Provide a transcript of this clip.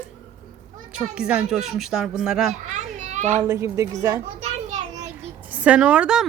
Çok güzel coşmuşlar bunlara. Vallahi de güzel. Buradan yana git. Sen oradan.